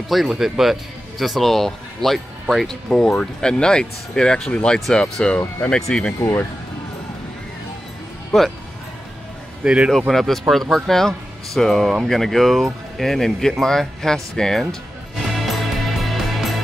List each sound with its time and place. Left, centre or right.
0.3 s speech: centre
8.3 s speech: centre
9.6 s a man's voice: centre
9.9 s speech: centre
15.3 s music: centre